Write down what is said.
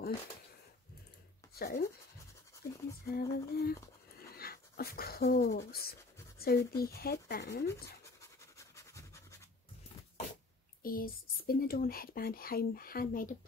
So, of course. So the headband is Spin the Dawn headband, handmade of